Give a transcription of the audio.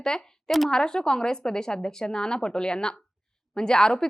ते महाराष्ट्र काँग्रेस प्रदेशाध्यक्ष नाना पटोले यांना. म्हणजे आरोपी.